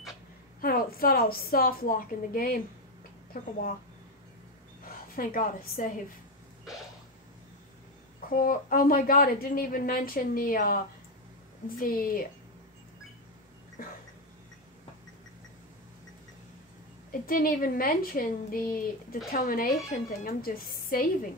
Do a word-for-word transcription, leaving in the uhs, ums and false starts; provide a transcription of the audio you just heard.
I thought I was soft locking the game. Took a while. Thank God I saved. Core. Oh my god, it didn't even mention the, uh, the... It didn't even mention the determination thing. I'm just saving.